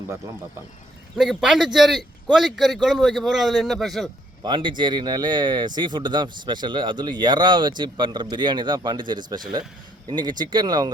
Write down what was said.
பார்க்கலாம், பார்ப்பாங்க. இன்னைக்கு பாண்டிச்சேரி கோழிக்கறி குழம்பு வைக்க போகிறோம். அதில் என்ன ஸ்பெஷல்? பாண்டிச்சேரினாலே சீ ஃபுட்டு தான் ஸ்பெஷலு. அதில் எறா வச்சு பண்ணுற பிரியாணி தான் பாண்டிச்சேரி ஸ்பெஷலு. இன்றைக்கி சிக்கனில் அவங்க.